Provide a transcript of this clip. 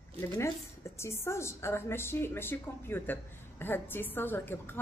البنات ال tissage راه ماشي كمبيوتر، هاد ال tissage راه كيبقى.